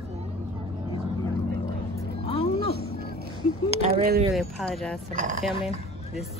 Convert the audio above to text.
I don't know. I really, really apologize for not filming. This